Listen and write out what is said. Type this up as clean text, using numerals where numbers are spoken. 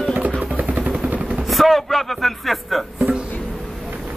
So, brothers and sisters,